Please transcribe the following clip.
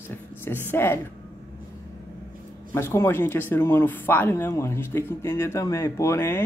Isso é sério. Mas como a gente é ser humano falho, né, mano? A gente tem que entender também. Porém,